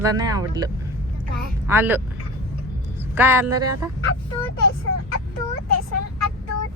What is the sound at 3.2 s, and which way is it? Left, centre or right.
Speech, centre.